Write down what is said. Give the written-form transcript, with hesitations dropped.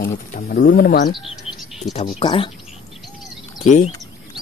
Ini pertama dulu teman-teman. Kita buka ya. Oke.